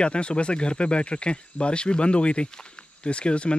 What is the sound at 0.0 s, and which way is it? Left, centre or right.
Speech, left.